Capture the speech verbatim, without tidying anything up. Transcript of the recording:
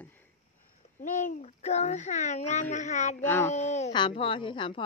ไม่ต้องหานั่นนะคะเด อ้าวถามพ่อสิถามพ่อ。